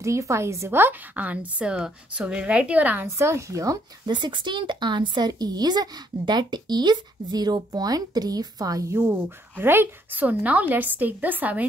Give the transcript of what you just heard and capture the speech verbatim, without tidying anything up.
three five is your answer. So we'll write your answer here. The sixteenth answer is, that is zero point three five, right? So now let's take the seventh.